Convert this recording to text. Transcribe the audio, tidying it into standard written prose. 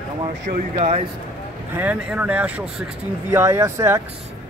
I want to show you guys Penn International 16 VISX.